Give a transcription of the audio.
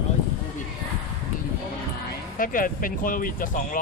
โควิดจะอยู่ตรงไหน ถ้าเกิดเป็นโควิดจะ